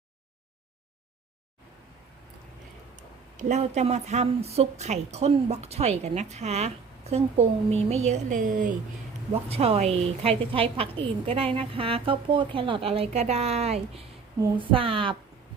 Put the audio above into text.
เราจะมาทำซุปไข่ข้นบล็อกฉ่อยกันนะคะ เครื่องปรุงมีไม่เยอะเลยบล็อกฉ่อย ใครจะใช้ผักอื่นก็ได้นะคะข้าวโพดแครอทอะไรก็ได้ หมูสับ